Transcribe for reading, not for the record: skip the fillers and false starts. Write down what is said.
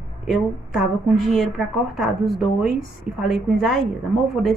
Eu tava com dinheiro pra cortar dos dois e falei com o Isaías: amor, vou descer.